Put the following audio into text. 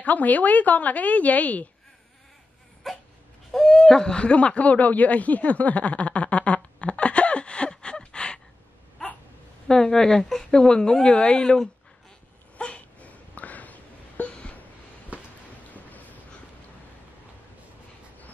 Không hiểu ý con là cái ý gì. Cái mặt cái bộ đồ vừa ý. Cái quần cũng vừa y luôn.